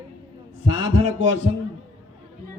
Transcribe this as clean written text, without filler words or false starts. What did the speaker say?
సాధన కోసం.